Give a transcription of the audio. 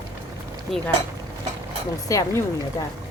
นี่ค่ะ หม่องแซ่บอยู่นี่จ้ะ